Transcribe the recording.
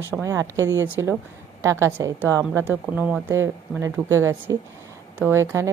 সময় আটকে দিয়েছিল, টাকা চাই। তো আমরা তো কোনো মতে মানে ঢুকে গেছি। তো এখানে।